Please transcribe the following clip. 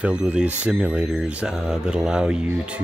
Filled with these simulators that allow you to